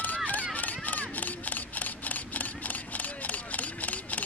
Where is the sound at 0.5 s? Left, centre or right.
Left.